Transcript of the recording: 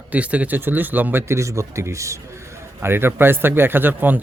30 থেকে 46, লম্বায় 30-32। আর এটার প্রাইস থাকবে 1050।